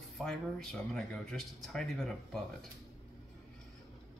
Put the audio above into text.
Fiber, so I'm going to go just a tiny bit above it.